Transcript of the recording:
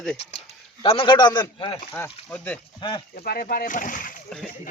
টান দেন, টান দেন। হ্যাঁ, মধ্যে। হ্যাঁ, এপারে এপারে এপারে।